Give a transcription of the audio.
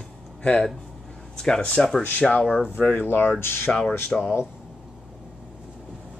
Head. It's got a separate shower, very large shower stall.